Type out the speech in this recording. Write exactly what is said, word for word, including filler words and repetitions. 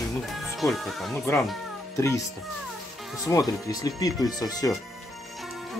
Ну, сколько там? Ну, грамм триста. Смотрите, если впитывается все.